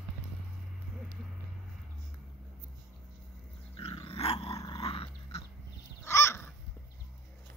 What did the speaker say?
(no speech)